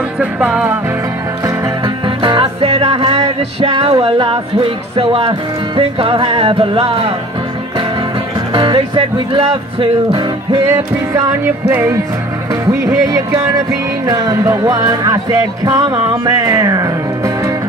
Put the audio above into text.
To bar. I said I had a shower last week, so I think I'll have a laugh. They said we'd love to hear Peace on Your Plate. We hear you're gonna be number one. I said, come on, man.